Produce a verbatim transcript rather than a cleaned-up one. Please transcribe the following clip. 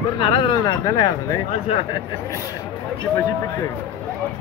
फिर नाराज रहना नले। अच्छा। पशी पिक।